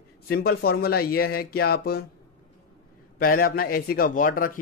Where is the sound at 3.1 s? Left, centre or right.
Left.